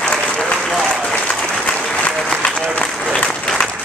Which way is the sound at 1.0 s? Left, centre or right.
Centre.